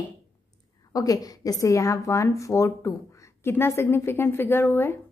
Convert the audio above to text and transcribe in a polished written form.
Okay, जैसे यहाँ 1 4 2 कितना सिग्निफिकेंट फिगर हुए?